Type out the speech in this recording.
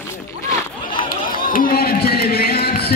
What a delivery.